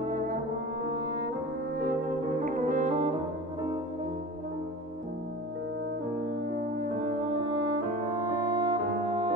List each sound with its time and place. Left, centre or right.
1.8 s brass instrument: right
6.5 s french horn: right